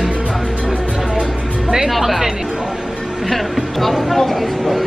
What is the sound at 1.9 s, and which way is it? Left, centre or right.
Speech, centre.